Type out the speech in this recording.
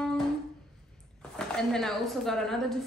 And then I also got another